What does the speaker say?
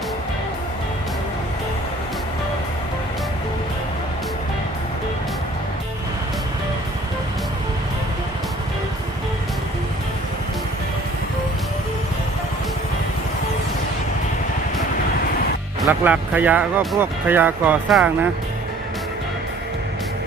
หลักๆขยะก็พวกขยะก่อสร้างนะ